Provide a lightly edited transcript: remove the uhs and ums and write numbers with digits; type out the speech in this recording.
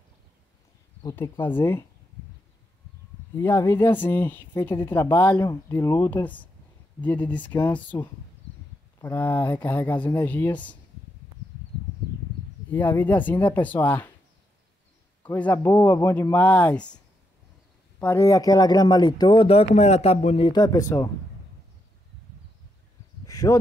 Vou ter que fazer. E a vida é assim, feita de trabalho, de lutas, dia de descanso para recarregar as energias. E a vida é assim, né, pessoal? Coisa boa, bom demais. Parei aquela grama ali toda, olha como ela tá bonita, olha, pessoal. Show.